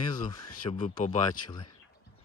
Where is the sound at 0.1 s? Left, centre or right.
Centre.